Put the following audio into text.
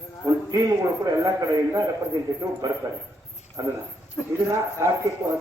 ಒಂದು ಟೀಮ್ಗಳು ಕೂಡ ಎಲ್ಲ ಕಡೆಯಿಂದ ರೆಪ್ರೆಸೆಂಟೇಟಿವ್ ಬರ್ತಾರೆ. ಇದನ್ನ ತಾರ್ಕಿಕ.